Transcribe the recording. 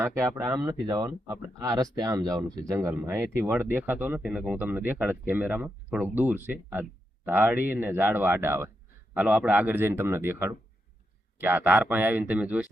કે આપણે આમ નથી જવાનું, આપણે આ રસ્તે આમ જવાનું છે જંગલમાં. અહીંથી વડ દેખાતો નથી, નકર હું તમને દેખાડત કેમેરામાં, થોડોક દૂર છે. આ ધાડી ને ઝાડવા આડા આવે. હાલો આપણે આગળ જઈને તમને દેખાડું કે આ ધાર પાસે આવીને તમે જોઈ.